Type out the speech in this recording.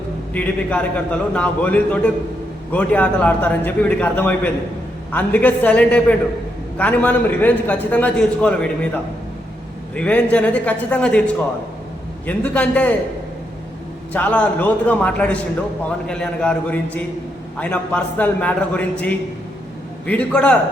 TDP కార్యకర్తలు నా గోళీలతోటి గోటి ఆటలు ఆడతారని చెప్పి వీడికి అర్థమైపోయింది. అందుకే సైలెంట్ అయిపోయిండు. కానీ మనం రివెంజ్ ఖచ్చితంగా తీర్చుకోవాలి. వీడి మీద రివెంజ్ అనేది ఖచ్చితంగా తీర్చుకోవాలి. ఎందుకంటే చాలా లోతుగా మాట్లాడేసిండు పవన్ కళ్యాణ్ గారి గురించి, ఆయన పర్సనల్ మ్యాటర్ గురించి. వీడికి కూడా.